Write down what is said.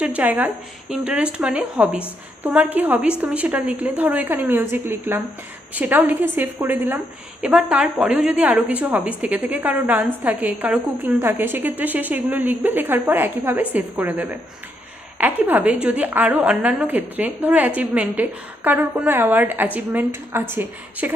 জায়গায় ইন্টারেস্ট মানে হবিস, তোমার কি হবিস তুমি সেটা লিখলে। ধরো এখানে মিউজিক লিখলাম, সেটাও লিখে সেভ করে দিলাম। এবার তারপরেও যদি আরও কিছু হবিস থেকে থাকে, কারো ডান্স থাকে, কারো কুকিং থাকে, সেক্ষেত্রে সে সেগুলো লিখবে, লেখার পর একইভাবে সেভ করে দেবে। একইভাবে যদি আরও অন্যান্য ক্ষেত্রে ধরো অ্যাচিভমেন্টে কারোর কোনো অ্যাওয়ার্ড অ্যাচিভমেন্ট আছে, সেখানে।